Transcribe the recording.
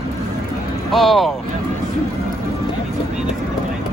Oh.